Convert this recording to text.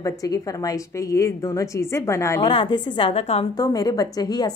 बच्चे की फरमाइश पे ये दोनों चीज़ें बना ली। और आधे से ज़्यादा काम तो मेरे बच्चे ही।